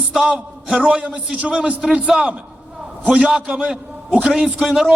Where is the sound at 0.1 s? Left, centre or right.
Centre.